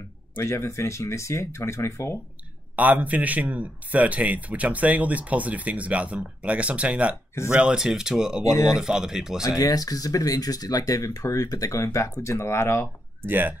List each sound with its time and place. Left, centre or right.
0.4 s speech: left
2.7 s a man's voice: right; by 9.4 s centre
9.6 s speech: left
11.0 s speech: left
11.4 s speech: left
13.2 s a man's voice: right